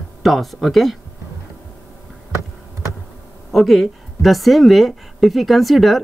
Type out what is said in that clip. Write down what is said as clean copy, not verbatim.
Toss. Okay, the same way if we consider